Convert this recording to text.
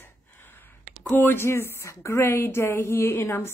Gorgeous grey day here in Amsterdam.